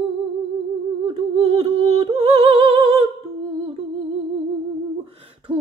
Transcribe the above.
Du, du, du, du, du.